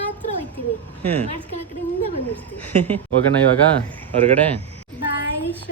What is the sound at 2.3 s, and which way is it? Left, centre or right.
Speech, centre.